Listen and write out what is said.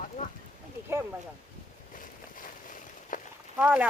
เนาะ มันสิเข้มไปก่อน พอแล้ว